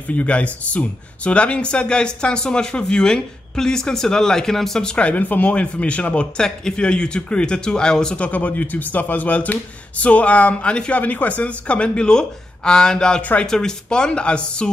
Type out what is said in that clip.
For you guys soon. So that being said, guys, thanks so much for viewing. Please consider liking and subscribing for more information about tech. If you're a YouTube creator too, I also talk about YouTube stuff as well too. So, and if you have any questions, comment below and I'll try to respond as soon.